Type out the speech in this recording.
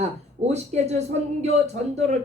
50개 주 선교 전도를.